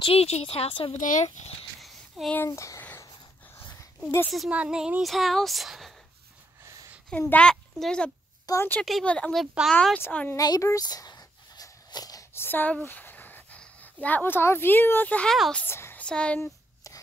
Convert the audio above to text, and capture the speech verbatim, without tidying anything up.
Gigi's house over there. And this is my nanny's house. And that there's a bunch of people that live by us, our neighbors. So that was our view of the house. So.